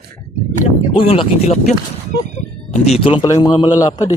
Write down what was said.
Uy, yung laking tilapia. Andito lang pala yung mga malalapad eh.